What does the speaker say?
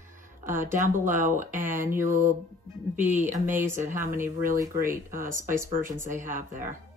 down below, and you'll be amazed at how many really great spice versions they have there.